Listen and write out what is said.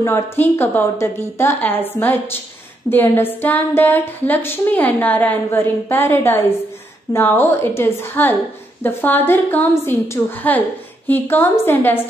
Not think about the Gita as much. They understand that Lakshmi and Narayan were in paradise. Now it is hell. The father comes into hell. He comes and